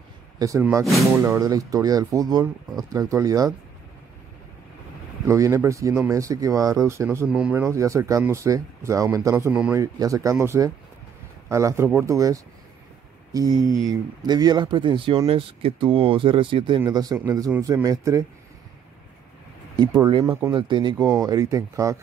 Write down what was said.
Es el máximo goleador de la historia del fútbol hasta la actualidad. Lo viene persiguiendo Messi, que va reduciendo sus números y acercándose, o sea, aumentando sus números y acercándose al astro portugués. Y debido a las pretensiones que tuvo CR7 en este segundo semestre y problemas con el técnico Erik ten Hag.